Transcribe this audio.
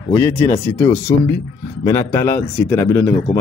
Oye ti na cité, osombi, me natala cité na bino ndenge okoma.